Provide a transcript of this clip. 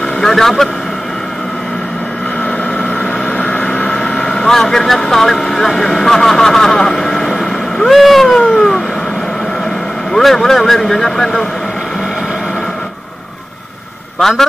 Nggak dapet. Wah, akhirnya kesalip. Boleh, boleh, boleh, ninjanya keren tuh. Banter.